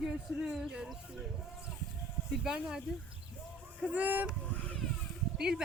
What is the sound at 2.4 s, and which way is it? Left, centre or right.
Speech, centre.